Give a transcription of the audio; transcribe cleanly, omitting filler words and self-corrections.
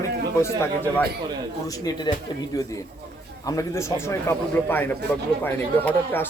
Request থাকে যে ভাই পুরুষ নেটের একটা ভিডিও দিয়ে। আমরা কিন্তু সবসময় কাপড়গুলো পাই না, প্রোডাক্টগুলো পাই না, এগুলো হঠাৎ করে।